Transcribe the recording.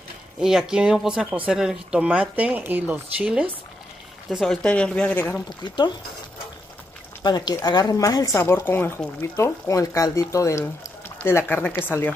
Y aquí mismo puse a cocer el jitomate y los chiles. Entonces ahorita ya le voy a agregar un poquito para que agarre más el sabor con el juguito, con el caldito de la carne que salió.